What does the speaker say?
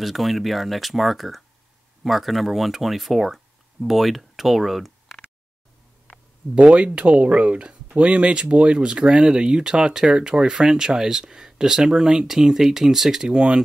Is going to be our next marker. Marker number 124, Boyd Toll Road. Boyd Toll Road. William H. Boyd was granted a Utah Territory franchise December 19, 1861,